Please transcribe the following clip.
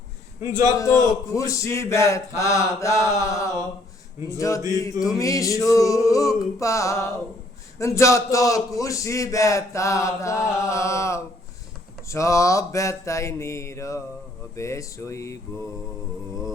যত খুশি ব্যথা দাও, যদি তুমি সুখ পাও, যত খুশি ব্যথা দাও, সব ব্যথাই নীরবে সইব।